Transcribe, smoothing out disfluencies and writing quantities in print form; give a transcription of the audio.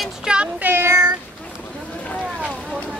Job Fair.